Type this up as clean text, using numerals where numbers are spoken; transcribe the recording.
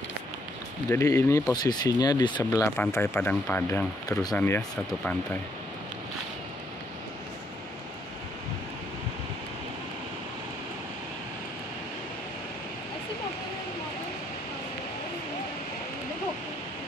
Jadi ini posisinya di sebelah pantai Padang-Padang, terusan ya, satu pantai.